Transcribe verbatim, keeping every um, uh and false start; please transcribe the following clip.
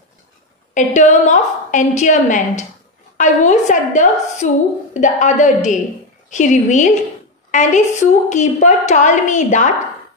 A term of endearment. I was at the zoo the other day, he revealed, and a zookeeper told me that.